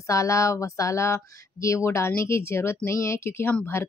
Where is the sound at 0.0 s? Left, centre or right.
Left.